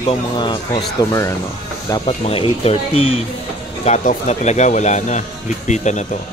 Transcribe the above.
Ibang mga customer, ano, dapat mga 8:30 cut off na talaga, wala na, ligpitan na to.